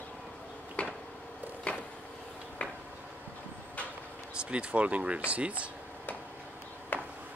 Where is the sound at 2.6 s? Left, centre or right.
Left.